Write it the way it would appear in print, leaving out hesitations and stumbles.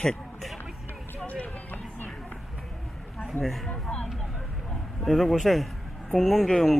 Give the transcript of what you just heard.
네. 여러 곳에 공공조형.